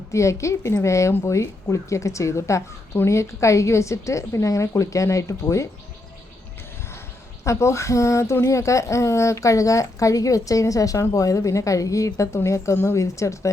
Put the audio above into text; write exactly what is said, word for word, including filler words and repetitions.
വൃത്തിയാക്കി പിന്നെ വേഗം പോയി കുളിക്കുകയൊക്കെ ചെയ്തു കേട്ടോ. തുണിയൊക്കെ കഴുകി വെച്ചിട്ട് പിന്നെ അങ്ങനെ കുളിക്കാനായിട്ട് പോയി. അപ്പോൾ തുണിയൊക്കെ കഴുകാ കഴുകി വെച്ചതിന് ശേഷമാണ് പോയത്. പിന്നെ കഴുകിയിട്ട തുണിയൊക്കെ ഒന്ന് വിരിച്ചെടുത്ത.